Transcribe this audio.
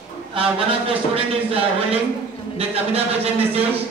One of the student is holding the Amitabh Bachchan message.